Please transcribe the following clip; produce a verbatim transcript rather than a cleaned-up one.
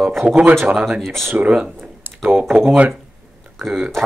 복음을 전하는 입술은 또 복음을 그.